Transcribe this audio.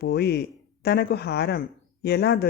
పోయి తనకు హారం ఎలా